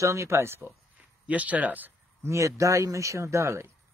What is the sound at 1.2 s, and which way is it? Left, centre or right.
Speech, right.